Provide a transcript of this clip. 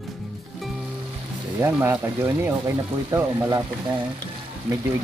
So yan mga ka-Johnny, okay na po ito. Malapot na, medyo.